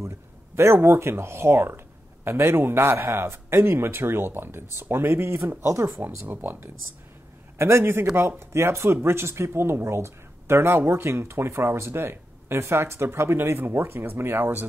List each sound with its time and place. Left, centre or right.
0.6 s speech: right
6.2 s speech: right
7.5 s speech: right